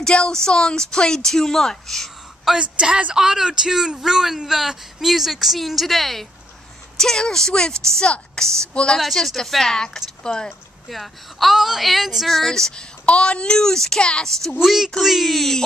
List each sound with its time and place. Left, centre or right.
0.0 s speech: centre
2.6 s a woman's voice: right
3.2 s a woman's voice: centre
9.0 s speech: centre
10.9 s speech: centre
12.3 s speech: centre
13.0 s speech: left
14.6 s speech: centre